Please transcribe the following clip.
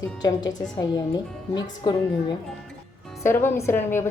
चमच्याच्या साहाय्याने मिक्स करून घेऊया. सर्व मिश्रण व्यवस्थित.